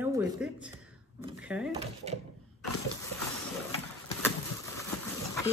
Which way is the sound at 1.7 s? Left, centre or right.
Centre.